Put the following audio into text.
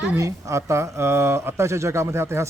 तुम्ही आताच्या जगामध्ये आता ह्या.